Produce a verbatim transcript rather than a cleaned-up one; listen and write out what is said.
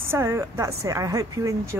So that's it. I hope you enjoy.